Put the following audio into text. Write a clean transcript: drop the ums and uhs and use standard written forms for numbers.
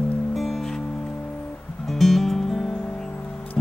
(no speech)